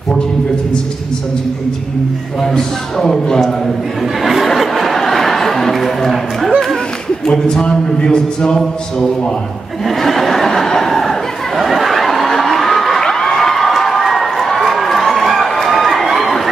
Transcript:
14, 15, 16, 17, 18, but I'm so glad I didn't. When the time reveals itself, so will I.